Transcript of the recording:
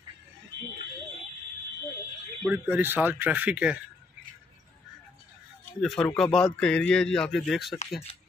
बड़ी प्यारी साल ट्रैफिक है। ये फर्रुखाबाद का एरिया है जी, आप ये देख सकते हैं।